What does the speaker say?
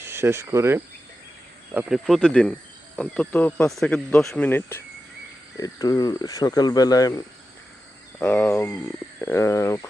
শেষ করে আপনি প্রতিদিন অন্তত 5 থেকে 10 মিনিট একটু সকালবেলায়।